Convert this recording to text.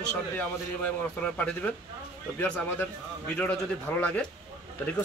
Shot দিয়ে আমাদের imo এবং হোয়াটসঅ্যাপে পাঠিয়ে দিবেন। তো ভিউয়ার্স, আমাদের ভিডিওটা যদি ভালো লাগে তো রিকোয়েস্ট।